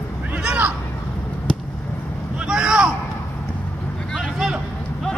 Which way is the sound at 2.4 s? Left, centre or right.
Centre.